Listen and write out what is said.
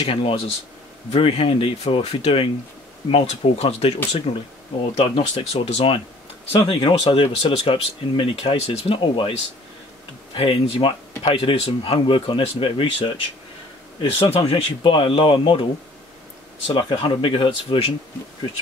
Analysers. Very handy for if you're doing multiple kinds of digital signaling or diagnostics or design. Something you can also do with oscilloscopes in many cases, but not always. Depends, you might pay to do some homework on this and a bit of research, is sometimes you actually buy a lower model, so like a 100 megahertz version, which